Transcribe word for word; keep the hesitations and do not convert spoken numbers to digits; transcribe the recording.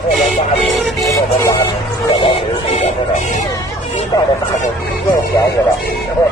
块钱八斤，一块钱八斤，小毛肥一点多少？一上的大手又便宜了。